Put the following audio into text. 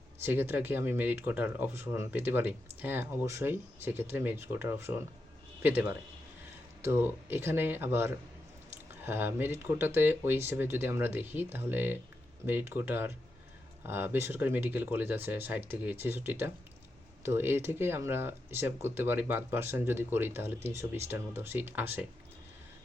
সেক্ষেত্রে কি আমি মেরিট কোটার অপসারণ পেতে পারি? হ্যাঁ, অবশ্যই সেক্ষেত্রে মেরিট কোটার অপসারণ পেতে পারে। তো এখানে আবার মেরিট কোটাতে ওই হিসেবে যদি আমরা দেখি, তাহলে মেরিট কোটার বেসরকারি মেডিকেল কলেজ আছে 60 থেকে 66টা। তো এই থেকে আমরা হিসাব করতে পারি, 5% যদি করি তাহলে 320টার মতো সিট আসে।